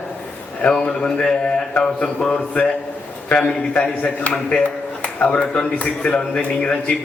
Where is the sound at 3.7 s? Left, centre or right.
Left.